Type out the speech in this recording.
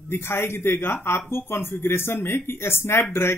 दिखाई देगा आपको कॉन्फ़िगरेशन में कि स्नैपड्रैगन।